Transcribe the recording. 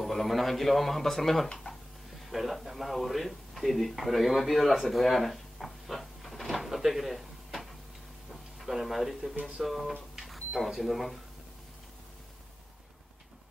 Por lo menos aquí lo vamos a pasar mejor. ¿Verdad? Es más aburrido. Sí, tío. Pero yo me pido el Barça, te voy a ganar. No, no te creas. Con el Madrid te pienso... Estamos haciendo el mando.